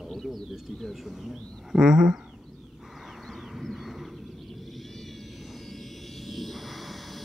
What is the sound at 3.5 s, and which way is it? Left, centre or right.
Vehicle, centre.